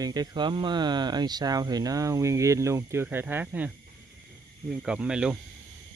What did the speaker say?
Nguyên cái khóm ở sau thì nó nguyên ghim luôn, chưa khai thác ha. Nguyên cụm này luôn.